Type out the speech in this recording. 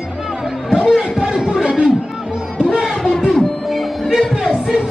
Kamuye tariku rabi duwa mutu ni.